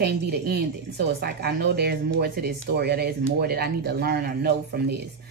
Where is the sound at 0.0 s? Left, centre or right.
Right.